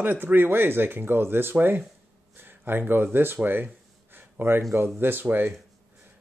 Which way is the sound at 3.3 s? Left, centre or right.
Right.